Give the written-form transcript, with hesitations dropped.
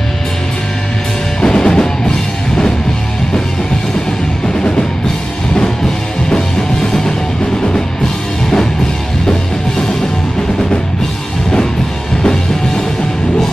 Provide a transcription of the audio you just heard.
(no speech)